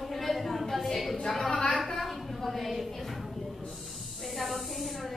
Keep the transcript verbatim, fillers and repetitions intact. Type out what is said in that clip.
No es culpa de Escuchamos a Marta. Es culpa de eso. Pensamos que es el.